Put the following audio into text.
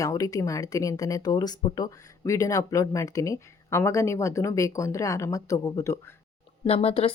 ಯಾವ ರೀತಿ ಮಾಡ್ತೀನಿ ಅಂತಲೇ ತೋರಿಸ್ಬಿಟ್ಟು ವೀಡಿಯೋನ ಅಪ್ಲೋಡ್ ಮಾಡ್ತೀನಿ. ಆವಾಗ ನೀವು ಅದನ್ನು ಬೇಕು ಅಂದರೆ ಆರಾಮಾಗಿ ತೊಗೋಬೋದು. ನಮ್ಮ ಹತ್ರ.